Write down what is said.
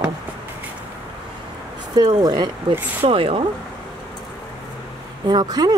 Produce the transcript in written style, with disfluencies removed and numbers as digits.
Fill it with soil, and I'll kind of